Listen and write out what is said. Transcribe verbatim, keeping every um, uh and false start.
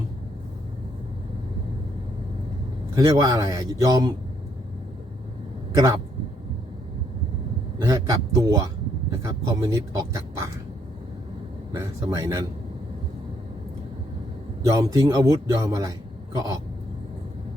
เขาเรียกว่าอะไรอะยอม กลับ นะฮะกลับตัวนะครับคอมมิวนิสต์ออกจากป่า นะสมัยนั้น ยอมทิ้งอาวุธยอมอะไรก็ออก